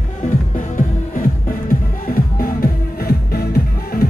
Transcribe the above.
(no speech)